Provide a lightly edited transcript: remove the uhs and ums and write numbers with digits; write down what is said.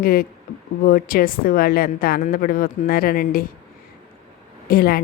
Boat చేస్తూ వాళ్ళు ఎంత ఆనందపడిపోతున్నారోనండి. ఇలాంటి.